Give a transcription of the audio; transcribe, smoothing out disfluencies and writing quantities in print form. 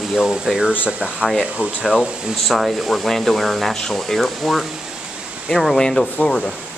The elevators at the Hyatt Hotel inside Orlando International Airport in Orlando, Florida.